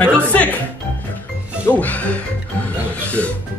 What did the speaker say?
I feel sick. Oh, that looks good.